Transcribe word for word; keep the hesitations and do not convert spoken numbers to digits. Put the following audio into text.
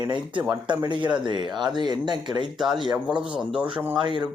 நினைத்து வட்டமிடுகிறது. அது என்ன கிடைத்தால் எவ்வளவு சந்தோஷமாக இருக்கும்.